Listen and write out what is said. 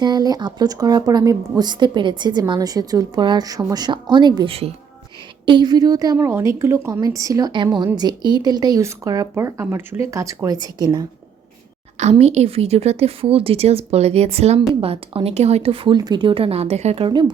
চ্যানেলে আপলোড করার পর আমি বুঝতে পেরেছি যে মানুষের চুল পড়ার সমস্যা অনেক বেশি। এই ভিডিওতে আমার অনেকগুলো কমেন্ট ছিল এমন যে এই তেলটা ইউজ করার পর আমার চুলে কাজ করেছে কিনা। আমি এই ভিডিওটাতে ফুল ডিটেলস বলে দিয়েছিলাম, বাট অনেকে হয়তো ফুল ভিডিওটা না দেখার কারণে।